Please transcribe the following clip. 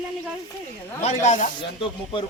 మరి కాదా? జంతువుకు 30.